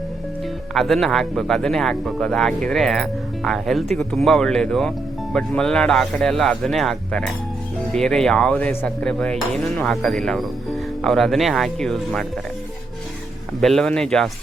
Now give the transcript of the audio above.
ಅದನ್ನು ಹಾಕಬೇಕು, ಅದನ್ನೇ ಹಾಕಬೇಕು. ಅದು ಹಾಕಿದರೆ ಆ ಹೆಲ್ತಿಗೂ ತುಂಬ ಒಳ್ಳೆಯದು. ಬಟ್ ಮಲೆನಾಡು ಆ ಕಡೆ ಎಲ್ಲ ಅದನ್ನೇ ಹಾಕ್ತಾರೆ. ಬೇರೆ ಯಾವುದೇ ಸಕ್ಕರೆ ಏನನ್ನೂ ಹಾಕೋದಿಲ್ಲ ಅವರು. ಅವ್ರು ಅದನ್ನೇ ಹಾಕಿ ಯೂಸ್ ಮಾಡ್ತಾರೆ, ಬೆಲ್ಲವನ್ನೇ ಜಾಸ್ತಿ.